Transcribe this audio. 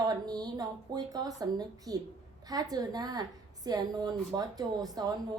ตอนนี้น้องปุ้ยก็สำนึกผิด ถ้าเจอหน้าเสี่ยนนท์บอสโจซ้อนุ